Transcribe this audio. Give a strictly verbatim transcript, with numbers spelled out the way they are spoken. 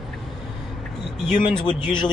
Humans would usually